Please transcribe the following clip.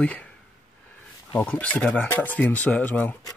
All clips together. That's the insert as well.